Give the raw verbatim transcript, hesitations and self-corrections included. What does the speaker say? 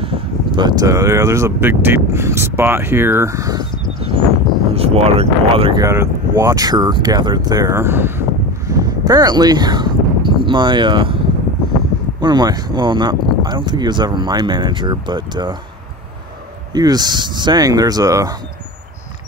But uh, yeah, there's a big deep spot here. There's water, water gathered, water gathered there. Apparently, my, uh, one of my, well, not, I don't think he was ever my manager, but uh, he was saying there's a